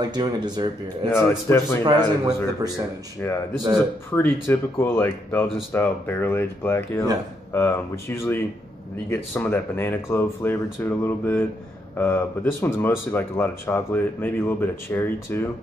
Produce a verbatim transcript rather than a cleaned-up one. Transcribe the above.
Like doing a dessert beer. It's, No, it's definitely not a with the dessert beer. percentage. Yeah, this is a pretty typical like Belgian style barrel aged black ale, Yeah. um, which usually you get some of that banana clove flavor to it a little bit. Uh, but this one's mostly like a lot of chocolate, maybe a little bit of cherry too.